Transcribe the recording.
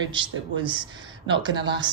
That was not going to last.